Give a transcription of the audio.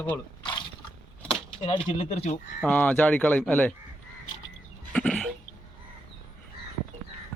ആ, ചാടിക്കളയും അല്ലേ?